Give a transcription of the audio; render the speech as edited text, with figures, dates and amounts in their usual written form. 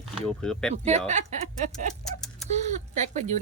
อยู่ผือแป๊บเดียว แจ็คไปอยู่